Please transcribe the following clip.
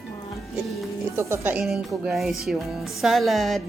Ito kakainin ko, guys, yung salad.